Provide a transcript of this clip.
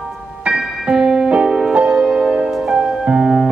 (no speech)